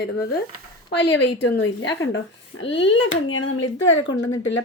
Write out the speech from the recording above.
വരുന്നത്. വലിയ വെയിറ്റ് ഒന്നും ഇല്ല. കണ്ടോ, നല്ല ഭംഗിയാണ്. നമ്മൾ ഇതുവരെ കൊണ്ടുവന്നിട്ടില്ല.